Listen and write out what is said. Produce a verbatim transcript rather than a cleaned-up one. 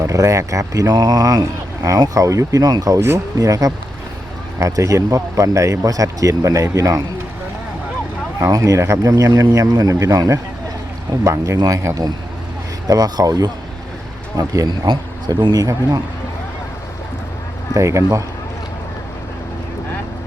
แรกครับพี่น้อง เอาเขาอยู่พี่น้องเขาอยู่นี่แหละครับ อาจจะเห็นบ่ปันใดบ่ชัดเจนปันใดพี่น้อง เอานี่แหละครับย่ำย่ำย่ำย่ำเหมือนพี่น้องเด้อ โอ้บังจังน้อยครับผม แต่ว่าเขาอยู่ มาเพียนเอาสะดุ้งนี้ครับพี่น้อง ได้กันบ่